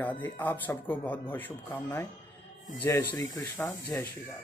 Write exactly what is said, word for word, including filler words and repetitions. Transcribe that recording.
राधे। आप सबको बहुत बहुत शुभकामनाएं। जय श्री कृष्णा, जय श्री राधे।